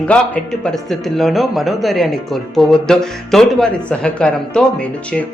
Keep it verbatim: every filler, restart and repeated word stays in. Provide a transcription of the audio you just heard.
ఎట్టి పరిస్థితుల్లోనూ మనోధైర్యాన్ని కోల్పోవద్దు. తోటివారి సహకారంతో మేలు.